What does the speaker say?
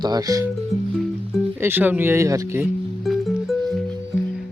চাষ এইসব নিয়েই আর কি।